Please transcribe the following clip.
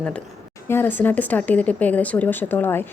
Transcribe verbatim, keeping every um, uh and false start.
ഞാൻ resin art start ചെയ്തിട്ട് ഇപ്പോൾ ഏകദേശം ഒരു വർഷത്തോളമായി.